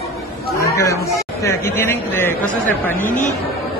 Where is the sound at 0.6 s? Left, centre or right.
Centre.